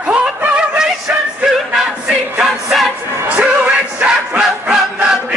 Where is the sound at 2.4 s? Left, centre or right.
Centre.